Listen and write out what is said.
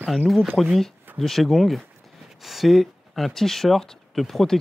Un nouveau produit de chez Gong, c'est un t-shirt de protection.